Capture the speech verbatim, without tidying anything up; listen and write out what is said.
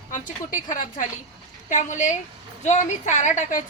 आमची कुटी खराब झाली. त्यामुळे जो आम्ही चारा टाकायचो.